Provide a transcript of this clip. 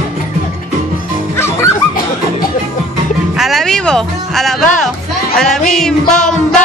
A la vivo, a la bao, a la bim, bom,.